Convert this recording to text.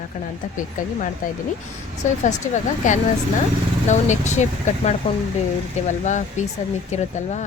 ಹಾಕೋಣ ಅಂತ ಕ್ವಿಕ್ಕಾಗಿ ಮಾಡ್ತಾಯಿದ್ದೀನಿ. ಸೊ ಫಸ್ಟ್ ಇವಾಗ ಕ್ಯಾನ್ವಾಸ್ನ ನಾವು neck shape cut ಮಾಡ್ಕೊಂಡು ಇರ್ತೀವಲ್ವ, ಪೀಸ್ ಅದು ಮಿಕ್ಕಿರುತ್ತಲ್ವ.